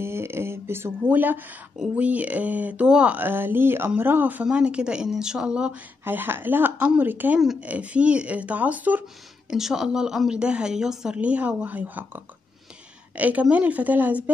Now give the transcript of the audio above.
بسهولة وطوع لأمرها، فمعنى كده إن شاء الله هيحقق لها أمر كان فيه تعثر، إن شاء الله الأمر ده هييسر ليها وهيحقق. كمان الفتاة العزباء.